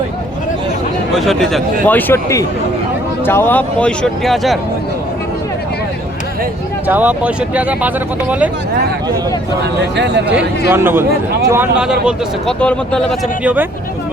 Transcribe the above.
65 যাচ্ছে। 65 চাওয়া, 65,000 চাওয়া, 65,000। বাজারে কত বলে? 54 বলতেছে। 54,000 বলতেছে। কত ওর মধ্যে হলে বাচ্চা বিক্রি হবে?